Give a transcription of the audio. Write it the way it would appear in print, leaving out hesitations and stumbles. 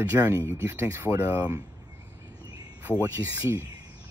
Journey. You give thanks for what you see.